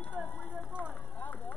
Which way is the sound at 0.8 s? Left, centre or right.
Left.